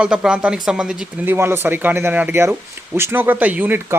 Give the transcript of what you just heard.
ప్రాంతానికి సంబంధించి క్రింది వానిలో సరికానిదని అడిగారు. ఉష్ణోగ్రత యూనిట్.